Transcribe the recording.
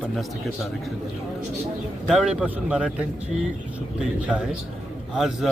50%चं आरक्षण दिलं होतं. त्यावेळेपासून मराठ्यांची सुप्त इच्छा आहे. आज.